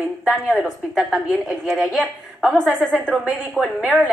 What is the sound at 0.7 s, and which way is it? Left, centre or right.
A man's voice, centre.